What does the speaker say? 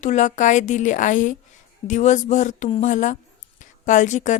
तुला काय दिले आहे? दिवसभर तुम्हाला काळजी.